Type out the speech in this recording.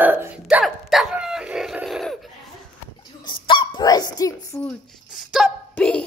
Stop wasting food. Stop being.